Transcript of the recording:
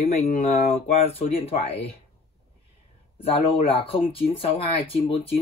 Mình qua số điện thoại Zalo là 0962 949.